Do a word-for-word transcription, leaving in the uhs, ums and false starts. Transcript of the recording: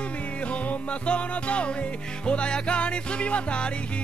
海、ほんまその通り、穏やかに澄み渡り。